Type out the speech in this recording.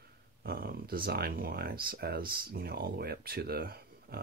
design-wise, as, you know, all the way up to the